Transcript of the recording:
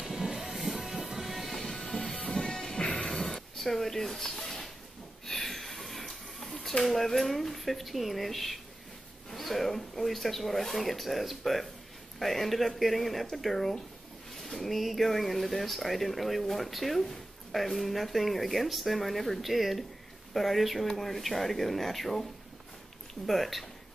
So it's 11:15-ish, so at least that's what I think it says, but I ended up getting an epidural. Me going into this, I didn't really want to. I have nothing against them, I never did, but I just really wanted to try to go natural. But